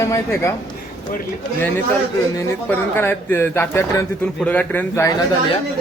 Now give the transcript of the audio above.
माहिती आहे का, नैनितालपर्यंत का नाही जात्या ट्रेन, तिथून पुढे काय ट्रेन जाईना झाली आहे.